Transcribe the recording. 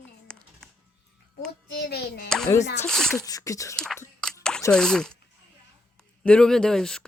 모찌를 내놓으라. 여기서 차부터 줄게, 차부터. 자, 여기. 내려오면 내가 이거 줄게.